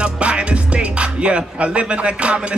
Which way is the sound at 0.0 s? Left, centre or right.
Right.